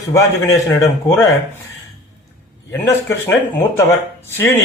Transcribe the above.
சிவாஜி கணேசனிடம் கூற, NS Krishnan மூத்தவர், senior.